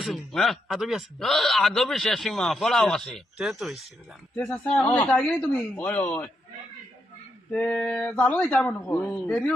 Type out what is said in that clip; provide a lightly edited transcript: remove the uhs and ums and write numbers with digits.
হ্যাঁ? আদবি আছে। ও, আদবি শেষ সীমা, পড়াও আছে। তে তো হইছে, জান। তে চাচা, এখন যাইতায় নি তুমি? ওই, ওই। তে জালো যাইতা মনে হয়। দেরি।